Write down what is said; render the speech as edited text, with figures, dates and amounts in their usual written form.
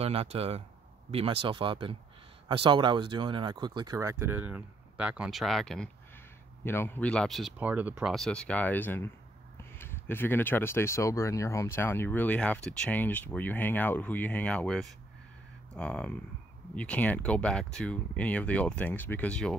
Learned not to beat myself up, and I saw what I was doing and I quickly corrected it and back on track. And you know, relapse is part of the process, guys. And if you're going to try to stay sober in your hometown, you really have to change where you hang out, who you hang out with. You can't go back to any of the old things because you'll